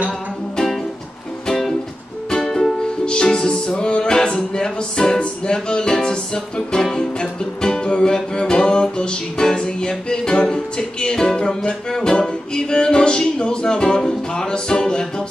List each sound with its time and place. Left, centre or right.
2.4 s music: centre